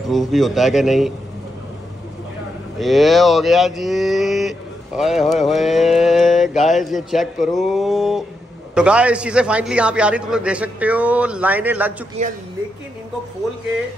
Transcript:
Proof भी होता है कि नहीं। ये हो गया जी। ओए होए होए गाइस, ये चेक करो। तो गाइस चीज़ें फाइनली यहाँ पे आ रही, तुम लोग देख सकते हो लाइनें लग चुकी हैं, लेकिन इनको खोल के।